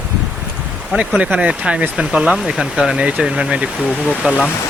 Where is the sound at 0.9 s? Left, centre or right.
Right.